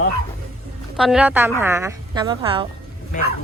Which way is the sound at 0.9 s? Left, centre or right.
Centre.